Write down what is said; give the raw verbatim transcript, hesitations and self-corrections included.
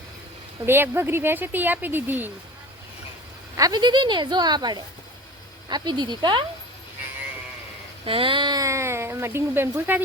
એક ભગરી ભેંસ હતી, આપી દીધી, આપી દીધી ને. જો આ પાડે, આપી દીધી કા? હા, એમાં ઢીંગુબેન ભૂખા.